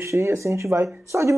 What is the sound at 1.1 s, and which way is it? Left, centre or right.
Speech, right.